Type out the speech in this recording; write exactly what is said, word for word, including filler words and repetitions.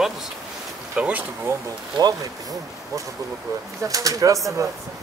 Пандус для того, чтобы он был плавный, по нему можно было бы беспрепятственно.